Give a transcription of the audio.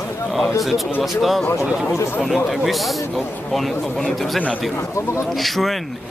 ზეწოლას და პოლიტიკურ ოპონენტებზე ნადირობას. ჩვენ.